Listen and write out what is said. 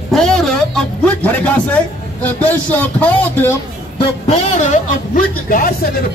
Border of wickedness. What did God say? And they shall call them the border of wickedness. God said that the